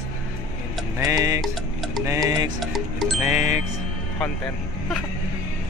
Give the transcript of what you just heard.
In the next, in the next, in the next content.